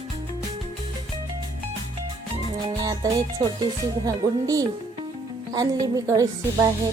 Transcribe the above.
आणि आता एक छोटीशी गुंडी आणली मी कळशी बाहेर.